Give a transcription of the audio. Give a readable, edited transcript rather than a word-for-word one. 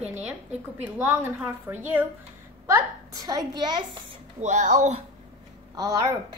Opinion, it could be long and hard for you, but I guess, well, all our